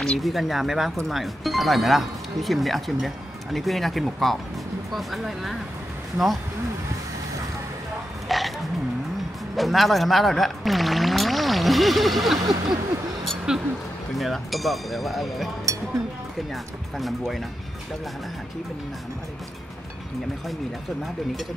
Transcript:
อันนี้พี่กัญญาแม่บ้านคนใหม่ อร่อยไหมล่ะ พี่ชิมดิอ่ะชิมดิอันนี้พี่กัญญากินหมูกรอบ หมูกรอบอร่อยมาก เนาะ ทำหน้าอร่อยทำหน้าอร่อยด้วย เป็นไงล่ะ ก็บอกเลยว่าอร่อย กัญญาสั่งน้ำบวยนะ แล้วร้านอาหารที่เป็นน้ำอะไรแบบอย่างเงี้ยไม่ค่อยมีแล้ว ส่วนมากเดี๋ยวนี้ก็จะ